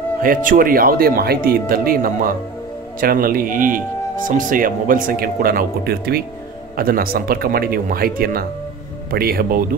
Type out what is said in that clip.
ಹೆಚ್ಚುವರಿ ಯಾವುದೇ ಮಾಹಿತಿ ಇದ್ದಲ್ಲಿ ನಮ್ಮ ಚಾನಲ್ನಲ್ಲಿ ಈ ಸಂಸ್ಥೆಯ ಮೊಬೈಲ್ ಸಂಖ್ಯೆಯನ್ನು ಕೂಡ ನಾವು ಕೊಟ್ಟಿರ್ತೀವಿ. ಅದನ್ನು ಸಂಪರ್ಕ ಮಾಡಿ ನೀವು ಮಾಹಿತಿಯನ್ನು ಪಡೆಯಬಹುದು.